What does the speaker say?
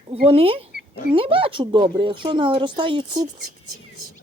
Вони не бачать добре, якщо наростає чуб.